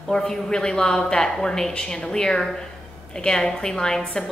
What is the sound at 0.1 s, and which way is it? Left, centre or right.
A woman's voice, centre.